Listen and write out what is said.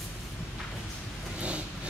(no speech)